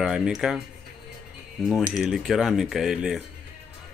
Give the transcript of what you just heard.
Керамика. Ноги или керамика, или.